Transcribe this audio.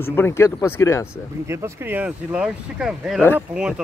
Os brinquedos para as crianças. Brinquedo para as crianças. E lá o estica velho, lá na ponta.